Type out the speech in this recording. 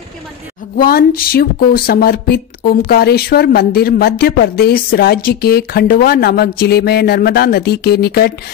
भगवान शिव को समर्पित ओमकारेश्वर मंदिर मध्य प्रदेश राज्य के खंडवा नामक जिले में नर्मदा नदी के निकट